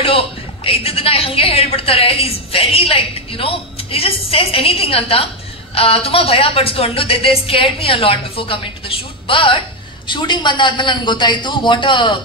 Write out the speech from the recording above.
ಇದ್ದದನ್ನ ಹಂಗೆ ಹೇಳ್ಬಿಡ್ತಾರೆ. He's very like, he just says anything ಅಂತ ತುಂಬಾ ಭಯ ಪಡಿಸ್ಕೊಂಡು they scared me a lot before coming to the shoot. But shooting ಬಂದಾದ್ಮೇಲೆ ನನ್ಗೆ ಗೊತ್ತಾಯ್ತು what a.